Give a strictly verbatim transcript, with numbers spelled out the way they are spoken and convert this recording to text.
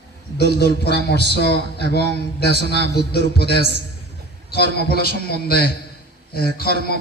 দোল দোল পরামর্শ এবং দেশনা বুদ্ধর উপদেশ কর্মফল সম্বন্ধে কর্ম।